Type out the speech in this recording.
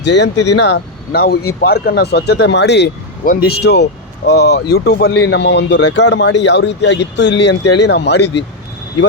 ಜಯಂತಿ ದಿನ ನಾವು ಈ ಪಾರ್ಕನ್ನು ಸ್ವಚ್ಛತೆ ಮಾಡಿ ಒಂದಿಷ್ಟು ಯೂಟ್ಯೂಬಲ್ಲಿ ನಮ್ಮ ಒಂದು ರೆಕಾರ್ಡ್ ಮಾಡಿ ಯಾವ ರೀತಿಯಾಗಿತ್ತು ಇಲ್ಲಿ ಅಂತೇಳಿ ನಾವು ಮಾಡಿದ್ವಿ.